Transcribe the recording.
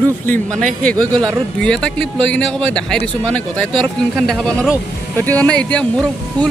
Film মানে শেষ হৈ গ'ল আৰু দুই এটা ক্লিপ লৈ কিনে ক'ৰবাত দেখাই দিছোঁ, মানে গোটাইতো আৰু ফিল্মখন দেখাব নোৱাৰোঁ। সেইটো কাৰণে এতিয়া মোৰ ফুল।